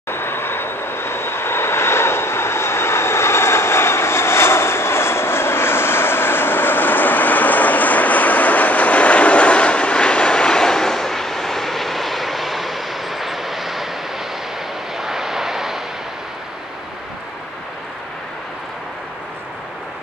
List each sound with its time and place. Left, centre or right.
0.1 s vehicle: left; by 13.8 s centre
15.0 s vehicle: centre